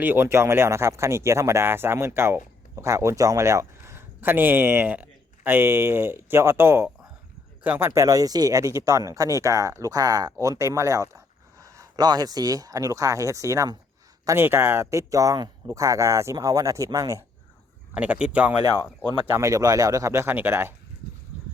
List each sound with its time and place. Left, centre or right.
0.0 s speech: right
7.9 s speech: right
11.6 s a sound: right
11.9 s speech: right
14.3 s speech: right
17.9 s speech: centre
19.2 s speech: right
20.2 s speech: right